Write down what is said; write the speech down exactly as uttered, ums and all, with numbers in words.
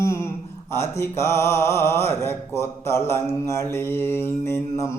അധികാരക്കൊത്തളങ്ങളിൽ നിന്നും.